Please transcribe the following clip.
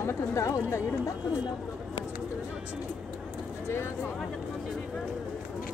ఉందా? ఉందా? ఈడుందా? ఉందా? వచ్చింది.